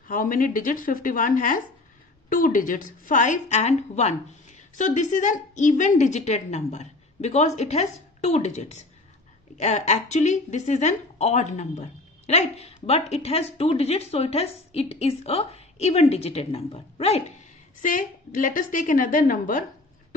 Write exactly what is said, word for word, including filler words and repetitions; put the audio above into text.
How many digits fifty-one has? Two digits, five and one. So this is an even digited number because it has two digits. Uh, actually, this is an odd number, right? But it has two digits, so it has it is a even digited number, right? Say, let us take another number,